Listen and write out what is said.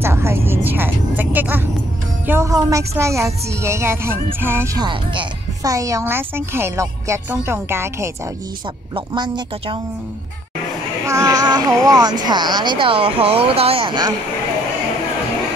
就去現場直擊啦。YOHO Mix 咧有自己嘅停車場嘅，費用咧星期六日公眾假期就26蚊一個鐘。哇，好旺場啊！呢度好多人啊！